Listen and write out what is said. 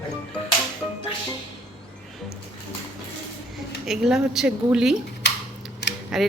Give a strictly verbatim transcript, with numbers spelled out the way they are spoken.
এগুলা হচ্ছে গুলি। আর।